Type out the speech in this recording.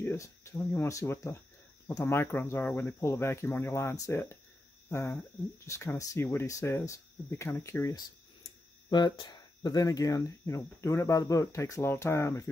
Is. Tell him you want to see what the microns are when they pull a vacuum on your Lineset. Just kind of see what he says. I'd be kind of curious. But then again, you know, doing it by the book takes a lot of time. If